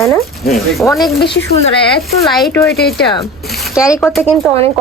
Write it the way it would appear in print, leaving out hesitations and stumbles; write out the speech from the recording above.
তাই না? অনেক বেশি সুন্দর, এত লাইট ওয়েট, এটা ক্যারি করতে কিন্তু অনেক।